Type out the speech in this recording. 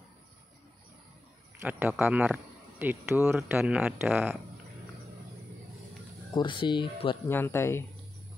Ada kamar tidur dan ada kursi buat nyantai.